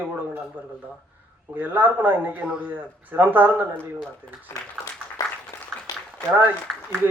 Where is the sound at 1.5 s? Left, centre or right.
Right.